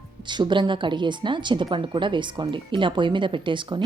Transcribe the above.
శుభ్రంగా కడిగేసిన చింతపండు కూడా వేసుకోండి. ఇలా పొయ్యి మీద పెట్టేసుకొని.